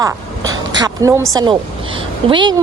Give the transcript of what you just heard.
ขับนุ่มสนุก วิ่ง